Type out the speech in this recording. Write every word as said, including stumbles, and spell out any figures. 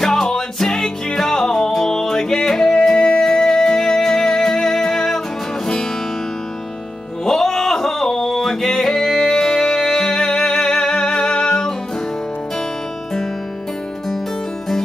Call and take it all again. Oh, again.